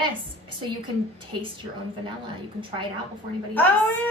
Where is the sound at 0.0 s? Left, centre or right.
Centre.